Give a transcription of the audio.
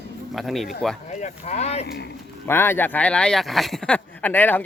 มาทางนี้ดีกว่า อยากขาย มาอยากขายอะไรอยากขาย อันไหนล่ะของ